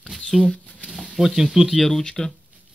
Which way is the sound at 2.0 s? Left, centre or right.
Centre.